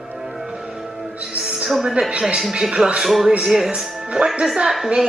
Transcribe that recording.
She's still manipulating people after all these years. What does that mean?